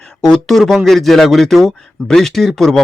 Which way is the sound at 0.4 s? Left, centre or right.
Centre.